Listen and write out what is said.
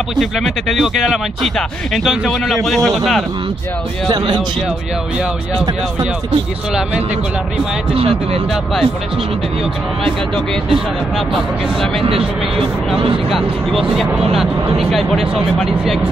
Y simplemente te digo que era la manchita, entonces vos no la podés acotar. Yo, yo, yo, yo, yo, yo, yo, yo, yo. Y solamente con la rima este ya te destapa. Y por eso yo te digo que normal que al toque este ya derrapa, porque solamente yo me guío por una música y vos serías como una túnica y por eso me parecía que